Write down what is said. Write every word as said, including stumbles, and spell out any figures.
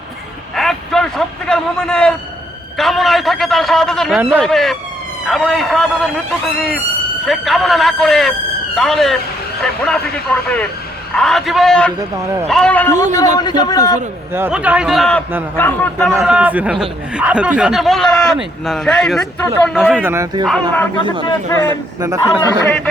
একজন সত্যিকার মুমিনের কামনায় থাকে তার শাহাদাতের মৃত্যু হবে, এবং এই শাহাদাতের মৃত্যু যদি সে কামনা না করে তাহলে সে মুনাফিকি করবে। আজীবন মাওলানা মুজিবুর নিজামীরা, মুজাহিদেরা, কামরুজ্জামানেরা, আব্দুল কাদের মোল্লারা সেই মৃত্যুর জন্য আল্লাহর কাছে চেয়েছেন। আল্লাহ সেই।